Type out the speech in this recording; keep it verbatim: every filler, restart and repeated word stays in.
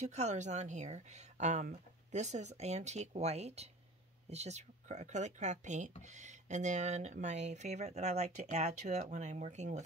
Two colors on here. Um, this is antique white. It's just acrylic craft paint. And then my favorite that I like to add to it when I'm working with